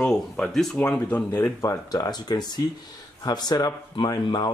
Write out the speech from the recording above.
But this one we don't need it, but as you can see, I've set up my mouse.